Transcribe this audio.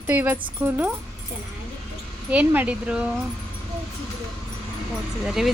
ಇವತ್ತು ಸ್ಕೂಲು ಏನು ಮಾಡಿದರು? ಓದಿಸಿದ್ರು. ರಿವಿಷನ್.